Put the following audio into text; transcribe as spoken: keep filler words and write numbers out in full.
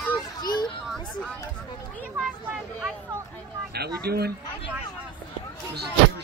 G. Missus G is many. How we doing? Missus G.